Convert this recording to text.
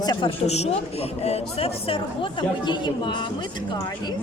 Це фартушок, це все робота моєї мами, ткалі.